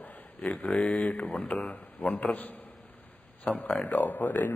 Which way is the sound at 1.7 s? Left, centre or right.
Left.